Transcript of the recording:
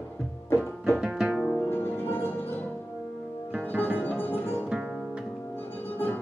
(no speech)